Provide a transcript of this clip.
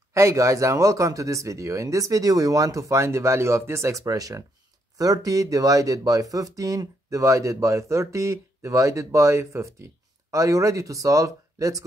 Hey guys, and welcome to this video. In this video we want to find the value of this expression 30 divided by 15 divided by 30 divided by 15. Are you ready to solve? Let's go.